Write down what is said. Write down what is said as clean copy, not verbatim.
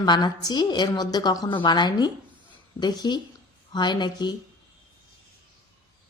বানাচ্ছি, এর মধ্যে কখনো বানাইনি, দেখি হয় নাকি।